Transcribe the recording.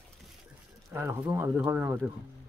על החתום עבדך בן אמתך.